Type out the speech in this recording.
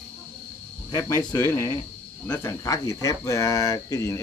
Thép máy sưởi này nó chẳng khác gì thép cái gì.